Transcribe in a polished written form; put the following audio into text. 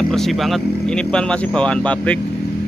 Bersih banget. Ini ban masih bawaan pabrik.